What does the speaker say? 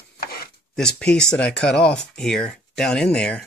This piece that I cut off here down in there.